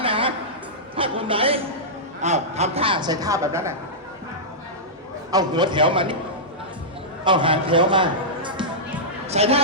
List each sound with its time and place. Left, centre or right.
0.0 s a sound: centre
0.9 s music: centre
2.2 s a woman's voice: centre
5.3 s a woman's voice: centre
7.3 s a man's voice: centre